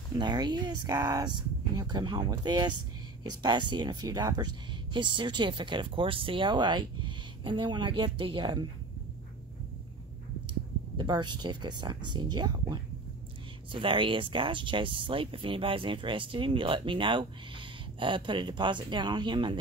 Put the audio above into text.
And there he is, guys. And he'll come home with this, his passy and a few diapers, his certificate, of course, COA. And then when I get the birth certificate, so I can send you out one. So there he is, guys. Chase asleep. If anybody's interested in him, you let me know. Put a deposit down on him, and